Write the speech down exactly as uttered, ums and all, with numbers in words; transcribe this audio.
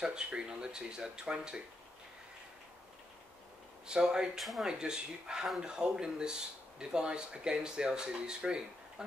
Touchscreen on the T Z twenty. So I tried just hand holding this device against the L C D screen, and